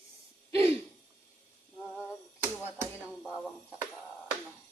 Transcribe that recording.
Maghiwa tayo ng bawang tsaka ano.